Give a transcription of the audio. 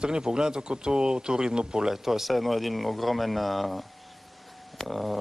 Погледнато като торидно поле. То е все едно един огромен